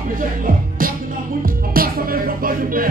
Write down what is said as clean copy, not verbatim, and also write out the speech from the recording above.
Échec la, yàgg naa muñ à part samay rongoñu meer.